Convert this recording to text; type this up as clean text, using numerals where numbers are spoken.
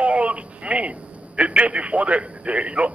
Called me a day before the.